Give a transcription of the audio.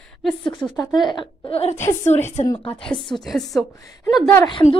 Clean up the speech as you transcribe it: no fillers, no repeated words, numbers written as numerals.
غير سكتوا، تعطي تحسوا ريحه النقا، تحسوا هنا الدار الحمد.